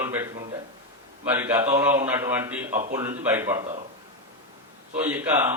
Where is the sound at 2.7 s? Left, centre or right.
Right.